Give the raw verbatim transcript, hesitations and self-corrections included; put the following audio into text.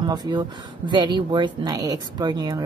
Of you, very worth na i-explore nyo yung.